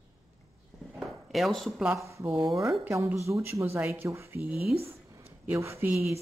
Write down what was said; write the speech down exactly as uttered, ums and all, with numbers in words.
É o Suplaflor, que é um dos últimos aí que eu fiz. Eu fiz.